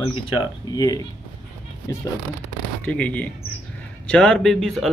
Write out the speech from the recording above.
बल्कि चार, ये इस तरफ है, ठीक है। ये चार बेबीज।